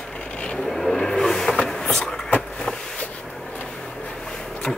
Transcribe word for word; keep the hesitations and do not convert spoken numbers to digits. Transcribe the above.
Oh, verschrikkelijk.